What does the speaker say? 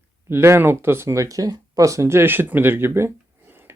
L noktasındaki basınca eşit midir gibi.